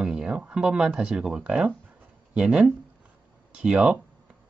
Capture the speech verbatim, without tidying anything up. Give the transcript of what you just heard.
이에요. 한 번만 다시 읽어볼까요? 얘는 기역,